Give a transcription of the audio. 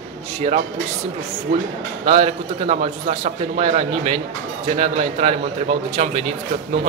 Și era pur și simplu full. Data trecută când am ajuns la 7 nu mai era nimeni. Gen aia de la intrare mă întrebau de ce am venit, că nu mai